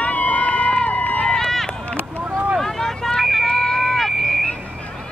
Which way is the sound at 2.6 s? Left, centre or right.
Centre.